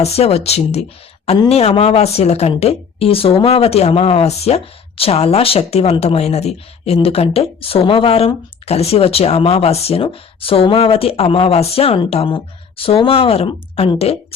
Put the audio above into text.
వచ్చింది. అన్ని అమావాస్యల కంటే ఈ సోమావతి అమావాస్య చాలా శక్తివంతమైనది. ఎందుకంటే సోమవారం కలిసి వచ్చే అమావాస్యను సోమావతి అమావాస్య అంటాము. సోమవారం అంటే